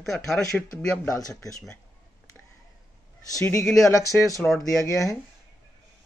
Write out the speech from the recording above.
18 sheet भी आप डाल सकते हैं इसमें। सीडी के लिए अलग से स्लॉट दिया गया है।